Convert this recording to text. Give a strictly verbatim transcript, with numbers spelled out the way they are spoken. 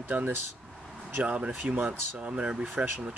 Done this job in a few months, so I'm gonna refresh on the